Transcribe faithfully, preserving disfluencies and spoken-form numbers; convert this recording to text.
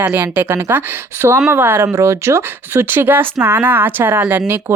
అంటే కనుక సోమవారం రోజు శుచిగా స్నాన ఆచారాలన్నీ కూడా.